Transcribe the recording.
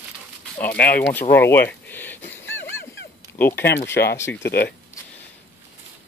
Oh, now he wants to run away. A little camera shy I see today.